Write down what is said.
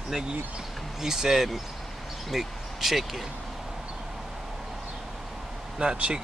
Nigga, he said McChicken. Not chicken.